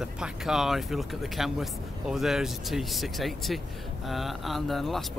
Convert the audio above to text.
The Paccar, if you look at the Kenworth over there, is a T680, and then last but